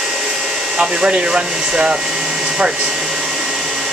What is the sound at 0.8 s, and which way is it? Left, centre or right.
Speech, right.